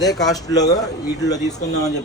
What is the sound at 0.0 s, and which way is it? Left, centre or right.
Speech, centre.